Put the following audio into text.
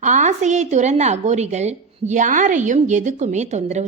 ஆசையை துறந்த அகோரிகள் யாரையும் எதுக்குமே தொந்தரவு.